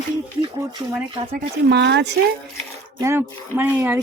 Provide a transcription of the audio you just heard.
কি করছে, মানে কাছাকাছি মা আছে যেন, মানে আর।